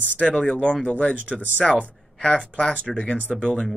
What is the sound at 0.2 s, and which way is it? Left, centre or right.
Speech, left.